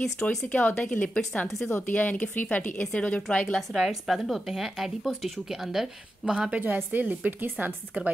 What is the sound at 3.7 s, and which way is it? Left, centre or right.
Speech, centre.